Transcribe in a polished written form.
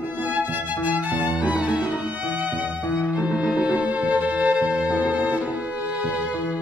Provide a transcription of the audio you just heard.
(no speech)